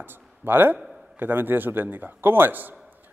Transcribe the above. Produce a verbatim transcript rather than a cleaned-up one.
¿vale? Que también tiene su técnica. ¿Cómo es?